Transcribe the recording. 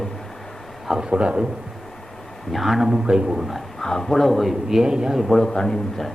அவர் சொல்கிறாரு, ஞானமும் கைகூடுனார். அவ்வளோ ஏன் இவ்வளோ கருணை?